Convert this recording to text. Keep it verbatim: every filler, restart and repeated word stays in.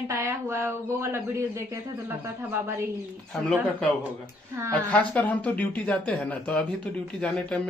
आया हुआ है वो वाला वीडियो देखते थे तो लगता था बाबा रे हम लोग का कब होगा। हाँ। और खासकर हम तो ड्यूटी जाते हैं ना, तो अभी तो ड्यूटी जाने टाइम।